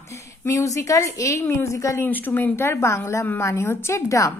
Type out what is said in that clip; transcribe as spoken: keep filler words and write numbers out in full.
Musical, এই musical ইনস্ট্রুমেন্টটার Bangla মানে হচ্ছে ড্রাম।